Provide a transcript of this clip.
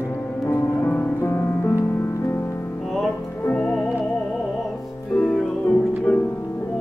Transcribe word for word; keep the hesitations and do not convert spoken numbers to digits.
Across the ocean.